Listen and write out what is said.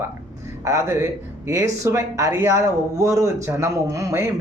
அதாவது இயேசுவை அறியாத ஒவ்வொரு ஜனமுமே.